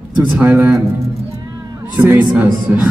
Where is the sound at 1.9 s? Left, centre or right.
Right.